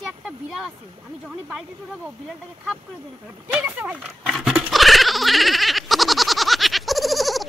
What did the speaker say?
একটা বিড়াল আছে, আমি যখনই বালতি উঠাবো বিড়ালটাকে খাপ করে ধরে ফেলবো। ঠিক আছে ভাই।